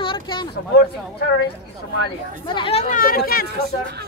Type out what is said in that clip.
Supporting terrorists in Somalia. Qatar.